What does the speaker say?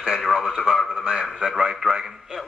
You're almost devoured by the man. Is that right, Dragon?